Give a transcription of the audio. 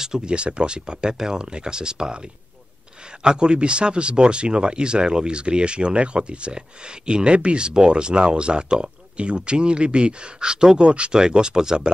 Gdje se prosipa pepeo, neka se spali. Ako li bi sav zbor sinova Izraelovih zgriješio nehotice i ne bi zbor znao za to, i učinili bi što god što je Gospod zabranio,